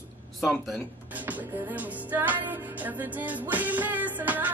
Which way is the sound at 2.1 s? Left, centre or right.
Right.